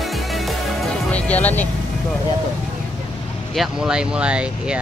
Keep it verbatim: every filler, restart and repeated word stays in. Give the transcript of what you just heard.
Mulai jalan nih. Tuh, lihat tuh. Ya, mulai mulai ya.